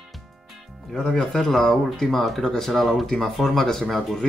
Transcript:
Y ahora voy a hacer la última, creo que será la última forma que se me ha ocurrido.